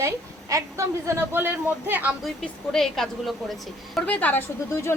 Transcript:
একদম রিজনেবলের মধ্যে আমি দুই পিস করে এই কাজগুলো করেছি। করবে তারা শুধু দুইজন।